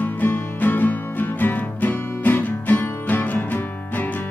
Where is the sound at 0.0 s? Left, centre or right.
Left.